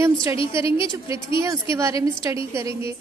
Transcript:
हम स्टडी करेंगे जो पृथ्वी है उसके बारे में स्टडी करेंगे।